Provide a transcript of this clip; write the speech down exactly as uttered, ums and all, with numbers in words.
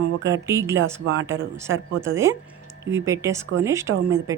ఒక tea glass water సరిపోతుంది. ఇవి పెట్టేసుకొని స్టవ్ మీద.